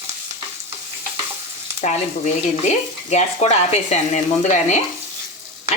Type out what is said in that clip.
తాలింపు వేగింది. గ్యాస్ కూడా ఆపేసాను నేను ముందుగానే.